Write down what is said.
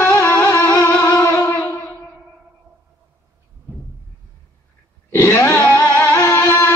Ya.